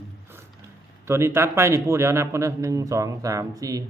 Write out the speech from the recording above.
ตัวนี้ตัดไปนี่ปูเดี๋ยวนับก่อนนะ 1 2 3 4